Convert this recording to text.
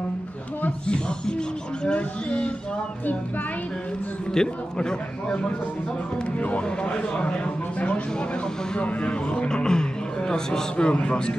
Kosten Die beiden. Den? Okay. Das ist irgendwas.